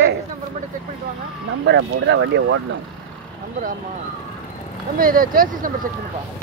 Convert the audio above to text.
Number மட்டும் check பண்ணிட்டு வாங்க. நம்பரை போட்டு தான் வண்டியை ஓட்டணும். நம்பர் ஆமாம் தம்பி, இதை chassis number check பண்ணுப்பா.